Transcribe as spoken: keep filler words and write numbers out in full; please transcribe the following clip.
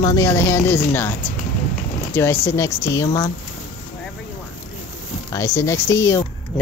On the other hand, is not. Do I sit next to you, Mom? Wherever you want. I sit next to you.